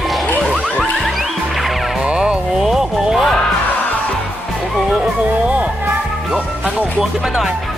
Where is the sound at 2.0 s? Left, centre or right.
Centre.